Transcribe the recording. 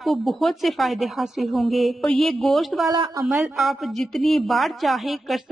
को बहुत से फायदे हासिल होंगे। और ये गोश्त वाला अमल आप जितनी बार चाहे कर।